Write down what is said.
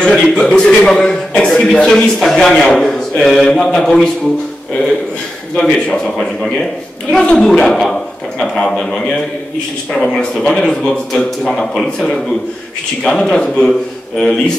Jeżeli ekshibicjonista ganiał na boisku, no wiecie, o co chodzi, no nie? Od razu był rapa, tak naprawdę, no nie? Jeśli sprawa molestowania, od razu była wzywana policja, od razu był ścigany, od razu był list.